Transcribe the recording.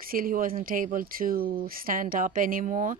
Till he wasn't able to stand up anymore.